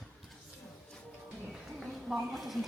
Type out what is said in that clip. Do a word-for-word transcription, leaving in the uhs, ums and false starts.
마음 같아서.